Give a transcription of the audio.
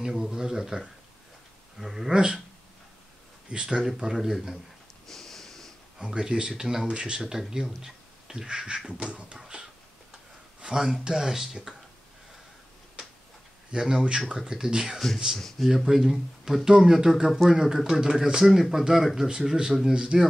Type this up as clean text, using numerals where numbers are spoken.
У него глаза так раз и стали параллельными. Он говорит, если ты научишься так делать, ты решишь любой вопрос. Фантастика! Я научу, как это делается. И я пойду. Потом я только понял, какой драгоценный подарок на всю жизнь он мне сделал.